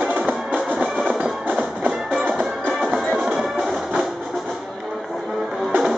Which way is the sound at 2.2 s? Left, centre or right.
Centre.